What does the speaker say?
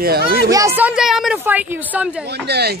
Yeah, someday I'm going to fight you. Someday. One day.